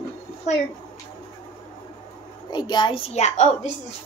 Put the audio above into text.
Player. Hey guys, yeah. Oh, this is